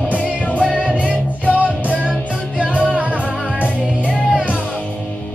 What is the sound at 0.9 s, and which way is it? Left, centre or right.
Music, right.